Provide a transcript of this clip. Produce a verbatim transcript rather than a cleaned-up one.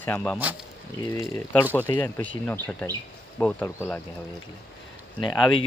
છે આંબામાં, એ તડકો થઈ જાય ને પછી ન છટાય, બહુ તડકો લાગે હવે એટલે. ને આવી.